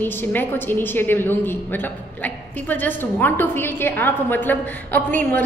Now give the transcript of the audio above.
मैं कुछ इनिशिएटिव लूँगी, मतलब like people just want to feel कि आप मतलब अपनी मर्जी।